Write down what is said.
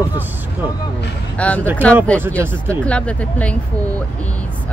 Of the club? Is it the club or is it just a team? The club that they're playing for is